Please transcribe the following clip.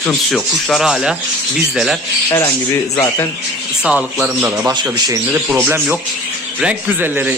Sıkıntısı yok. Kuşlar hala bizdeler. Herhangi bir zaten sağlıklarında da başka bir şeyinde de problem yok. Renk güzelleri.